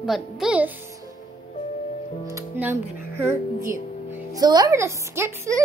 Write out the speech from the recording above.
But this, now I'm gonna hurt you. So whoever just skips this.